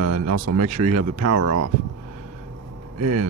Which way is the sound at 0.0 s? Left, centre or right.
Right.